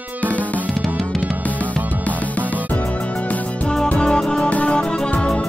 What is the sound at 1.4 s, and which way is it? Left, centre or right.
Music, left.